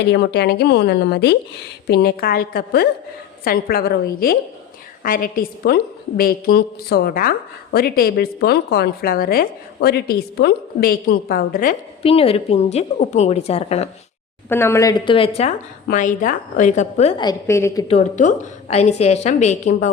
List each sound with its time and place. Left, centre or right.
0.1 s a woman's voice: left
12.0 s a woman's voice: left
14.5 s a woman's voice: centre
17.8 s a woman's voice: left